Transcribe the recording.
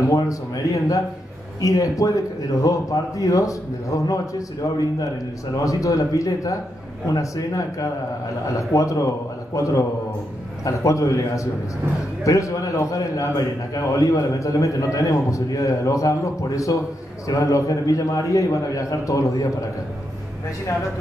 Almuerzo, merienda, y después de los dos partidos, de las dos noches, se le va a brindar en el saloncito de la pileta una cena a las cuatro delegaciones. Pero se van a alojar en la Amberín. Acá en Oliva lamentablemente no tenemos posibilidad de alojarlos, por eso se van a alojar en Villa María y van a viajar todos los días para acá. Recién hablaste.